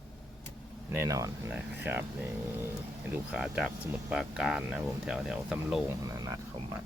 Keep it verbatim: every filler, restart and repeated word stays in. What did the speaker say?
แน่นอนนะครับนี่ ลูกค้าจากสมุทรปราการนะผมแถวแถวสำโรงนะนัดเข้ามา